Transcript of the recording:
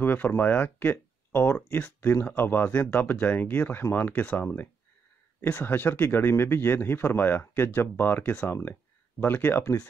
हुए फरमाया कि और इस दिन आवाज़ें दब जाएंगी रहमान के सामने। इस हशर की घड़ी में भी ये नहीं फरमाया कि जब्बार के सामने, बल्कि अपनी।